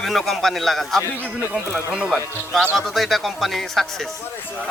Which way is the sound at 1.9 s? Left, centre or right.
Centre.